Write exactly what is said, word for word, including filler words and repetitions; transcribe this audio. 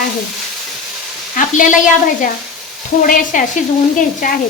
आहे. आपल्याला या भाज्या थोड्याशा शिजवून घ्यायच्या आहेत.